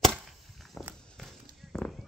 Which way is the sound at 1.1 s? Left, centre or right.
Centre.